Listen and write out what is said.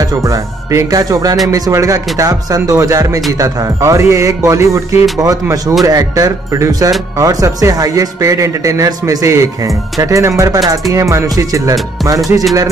चोपड़ा। प्रियंका चोपड़ा ने miss world का खिताब सन 2000 में जीता था और ये एक बॉलीवुड की बहुत मशहूर एक्टर, प्रोड्यूसर और सबसे highest paid entertainers में से एक हैं। छठे नंबर पर आती हैं मानुषी चिल्लर। मानुषी चिल्लर।